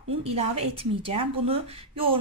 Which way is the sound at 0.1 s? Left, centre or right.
Centre.